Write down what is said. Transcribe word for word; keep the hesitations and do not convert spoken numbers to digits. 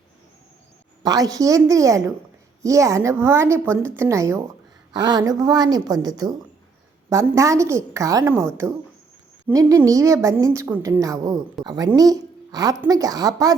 బాహ్యేంద్రియాలు ఏ అనుభవాన్ని పొందుతున్నాయో ఆ అనుభవాన్ని పొందుతూ బంధానికి కారణమవుతూ నిన్ను నీవే బంధించుకుంటున్నావు. అవన్నీ ఆత్మకి ఆపాద.